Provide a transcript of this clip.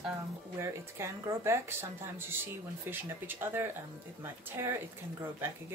Where it can grow back. Sometimes you see when fish nip each other, it might tear, it can grow back again.